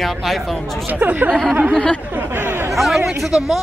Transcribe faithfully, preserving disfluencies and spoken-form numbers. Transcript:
Out iPhones or something. I went to the mall.